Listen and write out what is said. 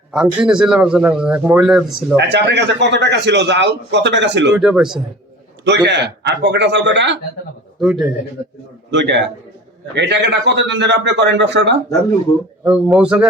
আংটি নিয়েছিলাম একজন, এক মহিলা দিছিল। আচ্ছা, আপনার কাছে কত টাকা ছিল জাল? কত টাকা ছিল? দুইটা পাইছে। দুইটা। আর পকেটে আছে কয়টা? দুইটাই। দুইটা। এই টাকাটা কতদিন ধরে আপনি করেন ব্যবসাটা? মৌচাকে।